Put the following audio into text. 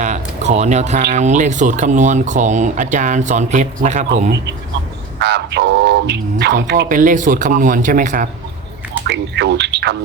ขอแนวทางเลขสูตรคำนวณของอาจารย์สอนเพชรนะครับผม ครับผม ของพ่อเป็นเลขสูตรคำนวณใช่ไหมครับ เป็นสูตรคำ